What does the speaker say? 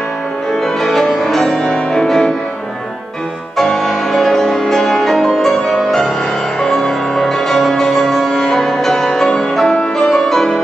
(no speech)